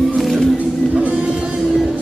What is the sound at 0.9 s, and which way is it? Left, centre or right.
Music, right.